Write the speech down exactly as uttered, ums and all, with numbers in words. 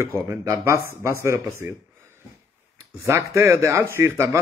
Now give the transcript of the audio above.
Bekommen, dann was, was wäre passiert? Sagt er, der Alshich, dann was